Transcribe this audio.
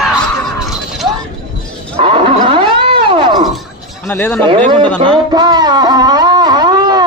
అన్న లేదన్నా, బ్రేక్ ఉంటుందన్న.